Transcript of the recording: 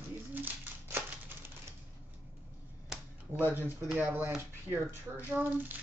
Easy. Legends for the Avalanche, Pierre Turgeon.